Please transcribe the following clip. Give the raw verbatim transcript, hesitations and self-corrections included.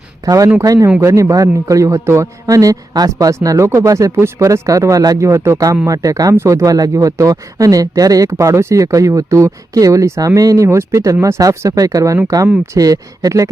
ખાવાનું ખાઈને હું ઘરની બહાર નીકળ્યો હતો અને આસપાસના લોકો પાસે પૂછપરછ કરવા લાગ્યો હતો, કામ માટે કામ શોધવા લાગ્યો હતો. અને ત્યારે એક પાડોશીએ કહ્યું હતું કે ઓલી સામેની હોસ્પિટલમાં સાફ સફાઈ કરવાનું કામ છે, એટલે.